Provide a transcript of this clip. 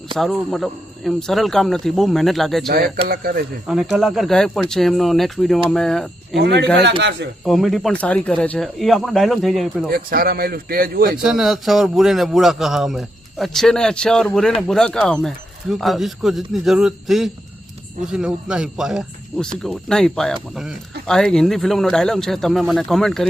સારું, મતલબ એમ સરળ કામ નથી, બહુ મહેનત લાગે છે. ગાયક કલાકાર છે. અને કલાકાર ગાયક પણ છે. એમનો નેક્સ્ટ વિડીયોમાં મેં એમની ગાયક કોમેડી પણ સારી કરે છે. એ આપણો ડાયલોગ થઈ જાય પેલો. એક સારા માયલું સ્ટેજ હોય. अच्छे ने अच्छा और बुरे ने बुरा कहा हमें। अच्छे ने अच्छा और बुरे ने बुरा कहा हमें। क्योंकि जिसको जितनी जरूरत थी उसी ने उतना ही पाया। उसी को उतना ही पाया. મતલબ આ એક હિન્દી ફિલ્મનો ડાયલોગ છે. તમે મને કમેન્ટ કરી.